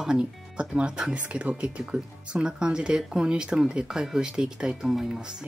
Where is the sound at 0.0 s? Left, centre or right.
Centre.